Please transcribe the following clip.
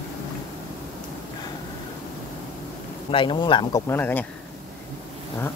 Đây nó muốn làm cục nữa nè cả nhà. Đó.